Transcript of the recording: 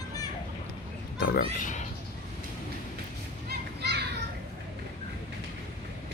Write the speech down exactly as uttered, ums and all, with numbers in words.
Tá vendo?